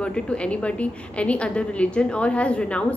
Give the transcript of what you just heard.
To anybody, any other religion, or has renounced.